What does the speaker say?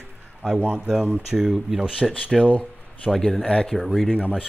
I want them to, you know, sit still so I get an accurate reading on my